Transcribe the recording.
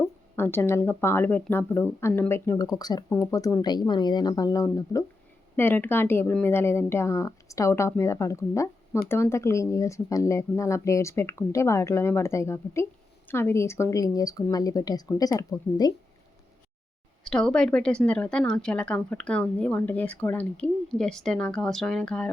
జనరల్గా పాలు పెట్టినప్పుడు, అన్నం పెట్టినప్పుడు ఒక్కొక్కసారి పొంగిపోతూ ఉంటాయి. మనం ఏదైనా పనిలో ఉన్నప్పుడు డైరెక్ట్గా ఆ టేబుల్ మీద లేదంటే ఆ స్టవ్ టాప్ మీద పడకుండా మొత్తం అంతా క్లీన్ చేయాల్సిన పని లేకుండా అలా ప్లేట్స్ పెట్టుకుంటే వాటిలోనే పడతాయి కాబట్టి అవి తీసుకొని క్లీన్ చేసుకొని మళ్ళీ పెట్టేసుకుంటే సరిపోతుంది. స్టవ్ బయట పెట్టేసిన తర్వాత నాకు చాలా కంఫర్ట్గా ఉంది వంట చేసుకోవడానికి. జస్ట్ నాకు అవసరమైన కారం.